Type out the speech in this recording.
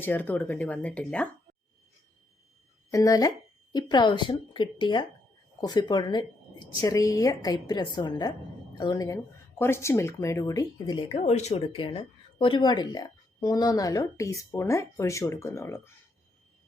ചേർത്ത് കൊടുക്കേണ്ടി വന്നിട്ടില്ല. എന്നാൽ ഇപ്രാവശ്യം കിട്ടിയ കോഫി പൗഡറിന് ചെറിയ കയ്പ്പ് രസമുണ്ട്. അതുകൊണ്ട് ഞാൻ കുറച്ച് മിൽക്ക് മെയ്ഡ് കൂടി ഇതിലേക്ക് ഒഴിച്ചു കൊടുക്കുകയാണ്. ഒരുപാടില്ല, 3-4 ടീസ്പൂണ് ഒഴിച്ചു കൊടുക്കുന്നുള്ളൂ.